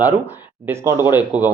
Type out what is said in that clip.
Discount కూడా ఎక్కువగా.